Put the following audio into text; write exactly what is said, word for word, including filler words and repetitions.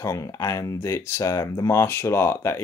And it's um, the martial art that.